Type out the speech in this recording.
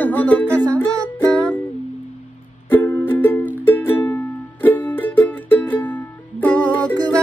ほど重なった。僕は。